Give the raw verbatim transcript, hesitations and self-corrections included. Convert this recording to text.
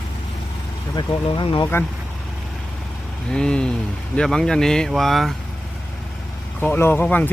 จะไปเคาะโลข้างนอกกัน นี่เดี๋ยวบังจะเนว่า เคาะโลเขาฟัง